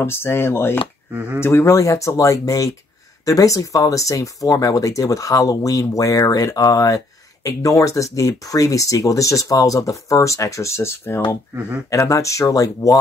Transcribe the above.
I'm saying? Like, do we really have to, like, make... They basically follow the same format what they did with Halloween, where it ignores the previous sequel. This just follows up the first Exorcist film. And I'm not sure, like,